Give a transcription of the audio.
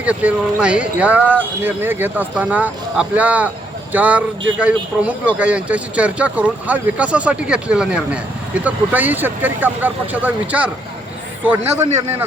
घेतलेला नाही. या निर्णय घेत असताना आपल्या चार जे काही प्रमुख लोक आहे यांच्याशी चर्चा करून हा विकासासाठी घेतलेला निर्णय आहे. इथं कुठेही शेतकरी कामगार पक्षाचा विचार सोडण्याचा निर्णय.